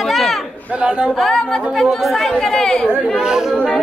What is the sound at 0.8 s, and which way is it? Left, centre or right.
Speech, right.